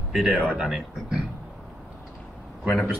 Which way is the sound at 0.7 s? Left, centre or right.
Centre.